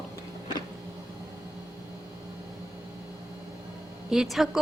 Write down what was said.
이 창고.